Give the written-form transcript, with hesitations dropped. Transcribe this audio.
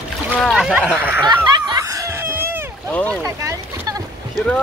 Oh.